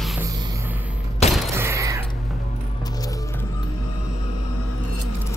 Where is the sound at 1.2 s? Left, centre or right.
Left.